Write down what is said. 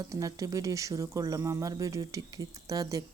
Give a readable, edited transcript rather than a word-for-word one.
নতুন একটি ভিডিও শুরু করলাম। আমার ভিডিওটি কি তা দেখতে।